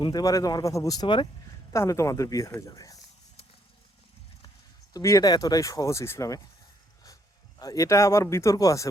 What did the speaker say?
শুনতে পারে, তোমার কথা বুঝতে পারে, তাহলে তোমাদের বিয়ে হয়ে যাবে। তো বিয়েটা এতটাই সহজ ইসলামে। এটা আবার বিতর্ক আছে।